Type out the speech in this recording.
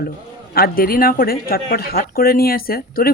আর দেরি না করে চটপট হাট করে নিয়ে এসে তড়ি।